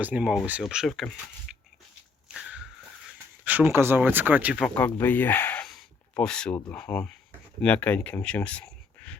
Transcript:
Знімав усі обшивки. Шумка заводська, типа, как би є повсюду. Вон, м'якеньким чимось.